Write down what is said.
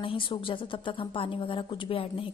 नहीं सूख जाता तब तक हम पानी वगैरह कुछ भी ऐड नहीं।